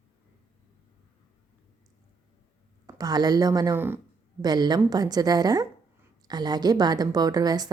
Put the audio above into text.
పాలల్లో మనం బెల్లం, పంచదార, అలాగే బాదం పౌడర్ వేస్తాం.